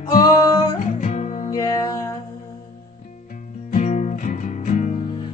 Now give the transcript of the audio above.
Oh, yeah.